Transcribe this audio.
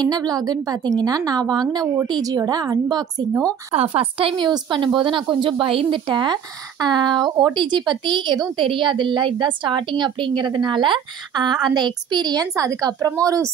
என்ன விலாகுன்னு பார்த்தீங்கன்னா, நான் வாங்கின ஓடிஜியோட அன்பாக்சிங்கும். First time use பண்ணும்போது நான் கொஞ்சம் பயந்துட்டேன். ஓடிஜி பற்றி எதுவும் தெரியாதில்ல, இதுதான் ஸ்டார்டிங் அப்படிங்கிறதுனால அந்த எக்ஸ்பீரியன்ஸ். அதுக்கப்புறமா ஒரு